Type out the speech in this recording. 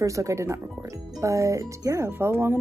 First look I did not record, but yeah, follow along.